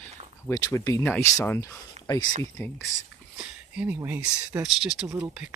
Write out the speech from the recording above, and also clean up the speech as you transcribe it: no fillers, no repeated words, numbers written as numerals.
which would be nice on icy things. Anyways, that's just a little picture.